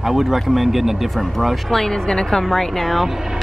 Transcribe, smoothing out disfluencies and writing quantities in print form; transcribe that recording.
I would recommend getting a different brush. Plane is going to come right now.